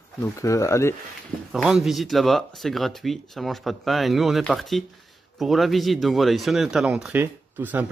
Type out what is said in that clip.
Donc allez rendre visite là-bas, c'est gratuit, ça mange pas de pain. Et nous on est parti pour la visite. Donc voilà, ici on est à l'entrée, tout simplement.